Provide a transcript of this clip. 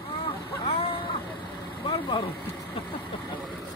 Barbaro.